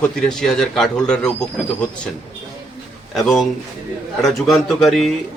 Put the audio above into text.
83,000 card হোল্ডাররা উপকৃত হচ্ছেন এবং একটা যুগান্তকারী।